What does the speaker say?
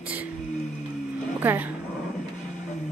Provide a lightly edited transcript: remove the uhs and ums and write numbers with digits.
Okay.